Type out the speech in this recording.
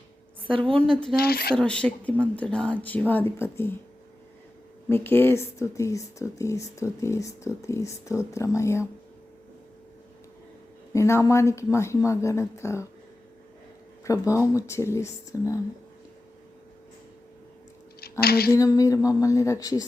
సర్వోన్నతుడా, సర్వశక్తిమంతుడా, జీవాధిపతి, మీకే స్తుతి, స్తుతి, స్తుతి, స్తుతి, స్తోత్రమయ్యా. నీ నామానికి మహిమ, ఘనత, ప్రభావము చెల్లిస్తున్నాను. అనుదినం మీరు మమ్మల్ని రక్షిస్తూ.